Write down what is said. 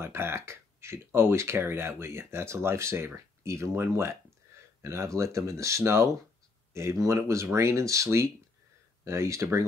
My pack. You should always carry that with you. That's a lifesaver, even when wet. And I've lit them in the snow, even when it was rain and sleet. I used to bring